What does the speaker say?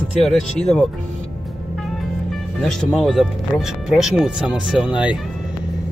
Htio reći, idemo nešto malo da prošmucamo se onaj.